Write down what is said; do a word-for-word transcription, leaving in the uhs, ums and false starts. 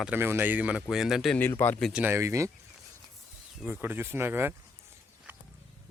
మాత్రమే ఉన్నాయి. ఇవి మనకు ఏంటంటే నీళ్లు పార్పించినాయి ఇవి. ఇక్కడ చూస్తున్నారు కదా.